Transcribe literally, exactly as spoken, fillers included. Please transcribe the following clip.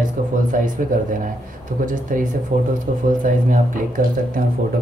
इसको full size पे कर देना है। तो कुछ इस तरीके से फ़ोटोज़ को फुल साइज़ में आप क्लिक कर सकते हैं और फ़ोटो।